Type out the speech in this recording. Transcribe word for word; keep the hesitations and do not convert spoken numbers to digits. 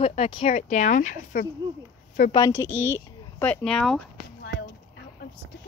Put a carrot down for for Bun to eat, but now Wild. Ow, I'm stuck.